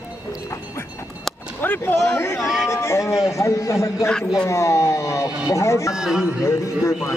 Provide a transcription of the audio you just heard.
और हल्का सा कट हुआ, बहुत नहीं हैरी को।